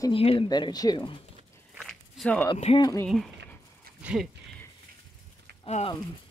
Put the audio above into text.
Can hear them better too. So apparently,